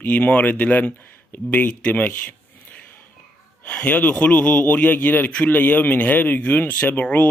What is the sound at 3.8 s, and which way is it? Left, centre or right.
A man's voice, left.